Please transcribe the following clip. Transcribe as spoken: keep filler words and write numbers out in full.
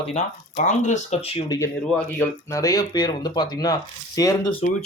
பார்த்தீங்கன்னா காங்கிரஸ் கட்சியுடைய நிர்வாகிகள் நிறைய பேர் வந்து பார்த்தீங்கன்னா சேர்ந்து சூழ்ச்சி.